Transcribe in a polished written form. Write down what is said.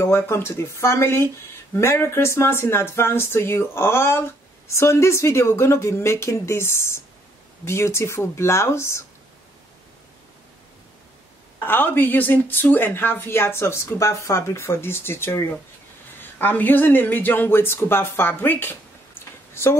You're welcome to the family. Merry Christmas in advance to you all. So in this video, we're going to be making this beautiful blouse. I'll be using 2.5 yards of scuba fabric for this tutorial. I'm using a medium weight scuba fabric. So